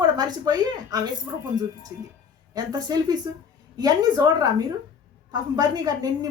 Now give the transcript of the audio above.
కూడా మర్చిపోయి ఆ విశ్వరూపం చూపించింది. ఎంత సెల్ఫీస్ ఇవన్నీ చూడరా మీరు? పాపం భరణి గారిని ఎన్ని